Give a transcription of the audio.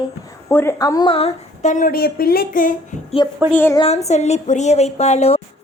ஒரு அம்மா தன்னுடைய பிள்ளைக்கு எப்படியெல்லாம் சொல்லி புரிய வைப்பாளோ.